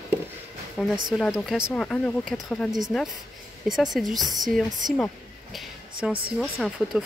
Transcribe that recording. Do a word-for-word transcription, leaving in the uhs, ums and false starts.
On a ceux-là, donc elles sont à un euro quatre-vingt-dix-neuf. Et ça, c'est du c'est en ciment. C'est en ciment, c'est un photo.